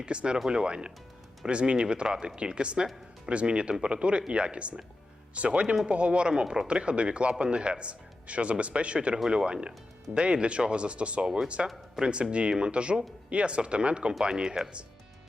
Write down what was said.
Кількісне регулювання. При зміні витрати кількісне, при зміні температури якісне. Сьогодні ми поговоримо про три ходові клапани Герц, що забезпечують регулювання, де і для чого застосовуються, принцип дії монтажу і асортимент компанії Герц.